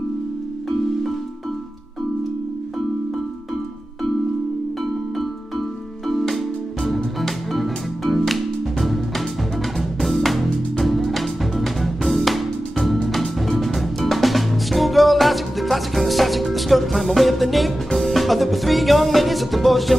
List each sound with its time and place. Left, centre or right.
5.6 s music: centre